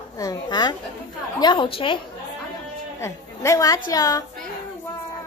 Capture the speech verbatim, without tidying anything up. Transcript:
Ừ, hả? Nhớ hậu chế. Ừ, lấy quá chưa?